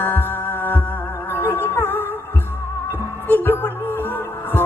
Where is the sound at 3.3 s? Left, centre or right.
Left.